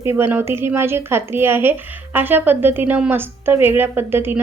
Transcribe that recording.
बनवतील ही माझी खात्री आहे. अशा पद्धतीनं मस्त वेगळ्या पद्धतीनं.